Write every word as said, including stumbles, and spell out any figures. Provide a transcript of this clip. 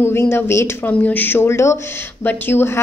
Moving the weight from your shoulder, but you have.